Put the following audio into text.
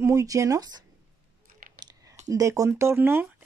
Muy llenos de contorno.